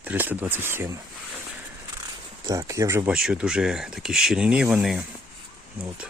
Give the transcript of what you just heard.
327. Так, я вже бачу, дуже такі щільні вони. От.